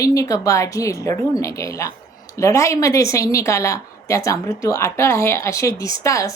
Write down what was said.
सैनिक बाजी लढून गेला. लढाईमध्ये सैनिकाला त्याचा मृत्यू अटळ आहे असे दिसताच.